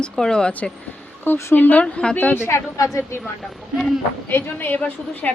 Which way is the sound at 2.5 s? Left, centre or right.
Left.